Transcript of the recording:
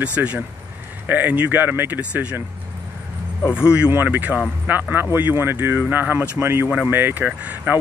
Decision. And you've got to make a decision of who you want to become. Not what you want to do, not how much money you want to make, or not.